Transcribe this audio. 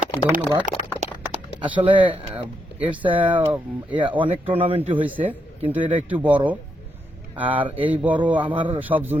ধন্যবাদ। আসলে এর অনেক টুর্নামেন্টই হয়েছে, কিন্তু এটা একটু বড়। আর এই বড় আমার সব।